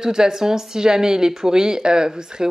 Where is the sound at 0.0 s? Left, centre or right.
Centre.